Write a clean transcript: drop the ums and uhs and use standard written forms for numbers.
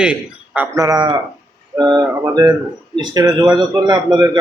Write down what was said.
আপনারা আমাদের স্ক্রিনে যোগাযোগ করলে আপনাদেরকে।